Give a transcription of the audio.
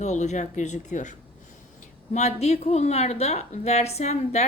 olacak gözüküyor. Maddi konularda versem